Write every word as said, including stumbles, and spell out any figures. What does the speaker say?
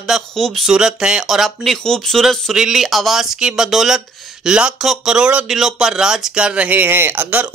खूबसूरत हैं और अपनी खूबसूरत सुरीली आवाज़ की बदौलत लाखों करोड़ों दिलों पर राज कर रहे हैं। अगर।